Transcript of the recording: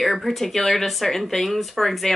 Or particular to certain things. For example,